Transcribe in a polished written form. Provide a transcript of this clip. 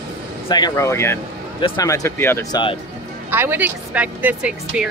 Second row again. This time I took the other side. I would expect this experience.